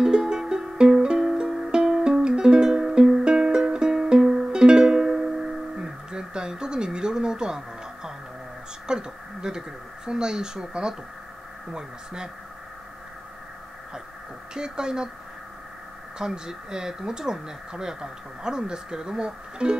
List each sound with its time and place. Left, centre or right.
0.0 s music: centre
5.8 s a sound: centre
8.8 s speech: centre
14.5 s speech: centre
16.2 s speech: centre